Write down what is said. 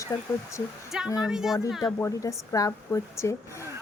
করছে, বডিটা স্ক্রাব করছে।